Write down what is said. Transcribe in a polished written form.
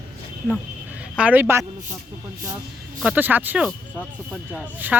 না। আর ওই কত? 700? 750।